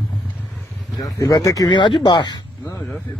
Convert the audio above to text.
Ele vai ter que vir lá de baixo. Não, já ficou.